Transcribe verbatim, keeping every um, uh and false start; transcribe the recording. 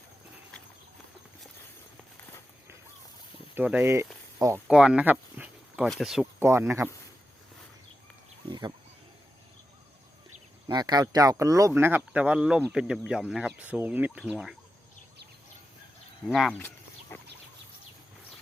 ตัวใดออกก่อนนะครับ ก็จะสุกก่อนนะครับ นี่ครับ นาข้าวเจ้าก็ล่มนะครับ แต่ว่าล่มเป็นหย่อมๆนะครับ สูงมิดหัว งาม